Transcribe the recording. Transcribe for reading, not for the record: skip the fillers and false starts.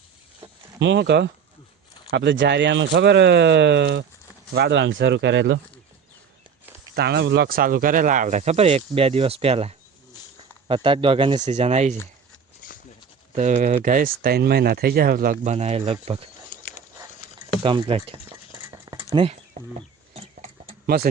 હું શું કહું, આપણે જારિયાનું ખબર વાદવાનું શરૂ કરેલું, તાણે બ્લોગ ચાલુ કરેલા આપણે, ખબર, 1-2 દિવસ પહેલાં. અત્યારે ડોગાની સિઝન આવી છે. તો ગાઈસ, 3 મહિના થઈ ગયા બ્લોગ બનાવે લગભગ કમ્પ્લીટ ને. મસ્ત.